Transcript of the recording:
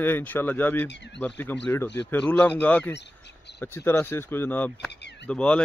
इंशाल्लाह जब भी भर्ती कंप्लीट होती है। फिर रूला मंगा के अच्छी तरह से इसको जनाब दबा लें।